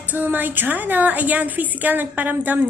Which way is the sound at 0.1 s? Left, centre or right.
Right.